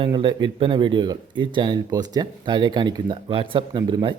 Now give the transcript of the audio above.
ഞങ്ങളുടെ വിൽപ്പന വീഡിയോകൾ ഈ ചാനലിൽ പോസ്റ്റ് ചെയ്യാൻ താഴെ കാണിക്കുന്ന വാട്സാപ്പ് നമ്പറുമായി.